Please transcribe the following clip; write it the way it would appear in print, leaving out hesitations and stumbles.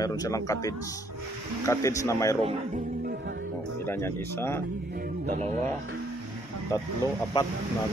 Meron silang cottage. Cottage na may room. Oh, ilan yan? Isa, dalawa, tatlo, apat na.